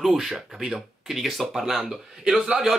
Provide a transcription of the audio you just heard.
Cluj, capito? Che di che sto parlando? E lo Slavia